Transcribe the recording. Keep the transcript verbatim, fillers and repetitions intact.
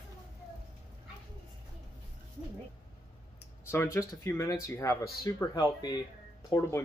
So in just a few minutes, you have a super healthy portable